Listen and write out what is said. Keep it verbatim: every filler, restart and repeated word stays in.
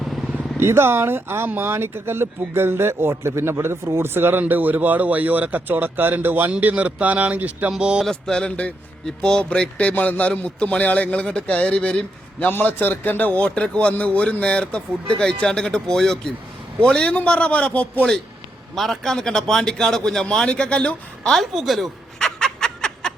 ഇതാണ് ആ മാണിക്കക്കല്ല് പുകലിന്റെ ഹോട്ടൽ. പിന്നെ ഇവിടെ ഒരു ഫ്രൂട്ട്സ് കട ഉണ്ട്, ഒരുപാട് വയ്യോര കച്ചവടക്കാരുണ്ട്. വണ്ടി നിർത്താനാണെങ്കിൽ ഇഷ്ടം പോലെ സ്ഥലമുണ്ട്. ഇപ്പോൾ ബ്രേക്ക് ടൈം ആണ്. എന്നാലും മുത്തുമണിയാളെ നിങ്ങളിങ്ങോട്ട് കയറി വരും. നമ്മളെ ചെറുക്കന്റെ ഹോട്ടലിലേക്ക് വന്ന് ഒരു നേരത്തെ ഫുഡ് കഴിച്ചാണ്ട് ഇങ്ങോട്ട് പോയി നോക്കി. പൊളിയെന്നും പറഞ്ഞ പോരാ, പൊപ്പൊളി. മറക്കാൻ നിൽക്കണ്ട. പാണ്ടിക്കാട് കുഞ്ഞ മാണിക്കക്കല്ലു ആൽ പുകലു.